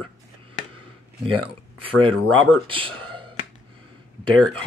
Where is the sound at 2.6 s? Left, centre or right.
Right.